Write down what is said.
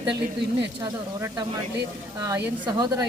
ಇದ್ದು ಇನ್ನೂ ಹೆಚ್ಚಾದವ್ರು ಹೋರಾಟ ಮಾಡಲಿ. ಏನು ಸಹೋದರ.